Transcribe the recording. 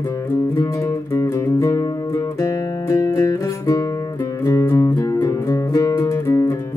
(no speech)